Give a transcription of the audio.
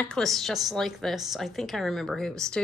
Necklace just like this. I think I remember who it was to.